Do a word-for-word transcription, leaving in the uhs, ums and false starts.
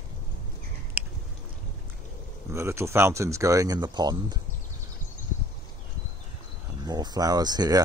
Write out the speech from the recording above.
And the little fountain's going in the pond. And more flowers here.